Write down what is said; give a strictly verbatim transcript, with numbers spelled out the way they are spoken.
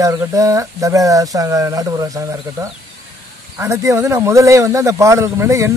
இருக்கட்டும், தபேலா சாங்காக, நாட்டுப்புற சாங்காக இருக்கட்டும், அனைத்தையும் வந்து நான் முதலே வந்து அந்த பாடலுக்கு முன்னாடி என்ன.